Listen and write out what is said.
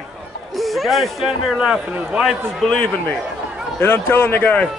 The guy's standing there laughing. His wife is believing me. And I'm telling the guy,